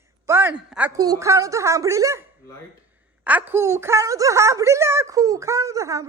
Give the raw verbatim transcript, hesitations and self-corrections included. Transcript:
પણ આખું ઉખાણું તો સાંભળી લે. લાઈટ. આખું ઉખાણું તો સાંભળી લે, આખું ઉખાણું તો સાંભળી.